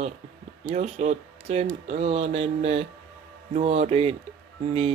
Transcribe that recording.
Jos oot sellainen nuori, niin.